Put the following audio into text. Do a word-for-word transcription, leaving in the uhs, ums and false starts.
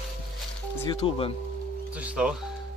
Z YouTube'em. Co się stało?